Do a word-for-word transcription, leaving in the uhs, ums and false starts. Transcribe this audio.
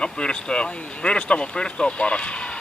On pyrstö, pyrstö, pyrstö on paras.